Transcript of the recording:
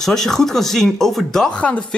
Zoals je goed kan zien, overdag gaan de